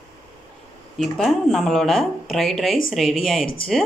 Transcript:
இப்போ நம்மளோட fried rice ready ஆயிடுச்சு.